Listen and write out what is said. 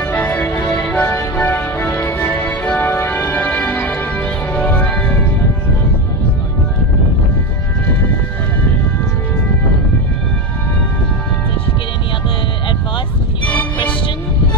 So did you get any other advice on your question?